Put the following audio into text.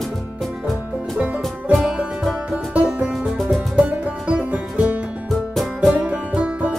(no speech)